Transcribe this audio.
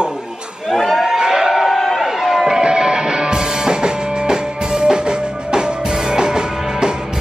Room.